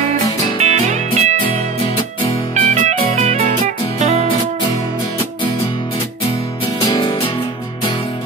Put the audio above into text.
(no speech)